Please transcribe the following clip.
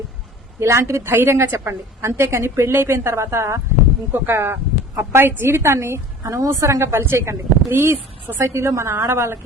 ఇలాంటివి ధైర్యంగా చెప్పండి. అంతేకాని పెళ్లి అయిపోయిన తర్వాత ఇంకొక అబ్బాయి జీవితాన్ని అనవసరంగా బలి చేయకండి ప్లీజ్. సొసైటీలో మన ఆడవాళ్ళకి.